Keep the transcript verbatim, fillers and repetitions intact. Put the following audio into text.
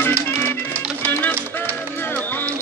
Je ne peux me rendre.